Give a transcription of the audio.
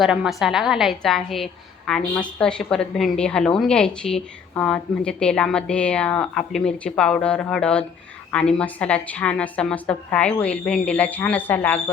गरम मसाला घालायचा आहे आणि मस्त अशी परत भेंडी हलवून घ्यायची. म्हणजे तेलामध्ये आपली मिरची पावडर, हळद आणि मसाला छान असा मस्त फ्राय होईल, भेंडीला छान असा लागल.